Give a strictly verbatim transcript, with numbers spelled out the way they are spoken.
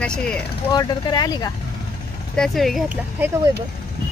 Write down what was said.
अशी ऑर्डर करायला आली का त्याच वेळी घेतला आहे का वैभव?